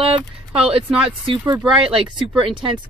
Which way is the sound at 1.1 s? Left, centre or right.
Centre.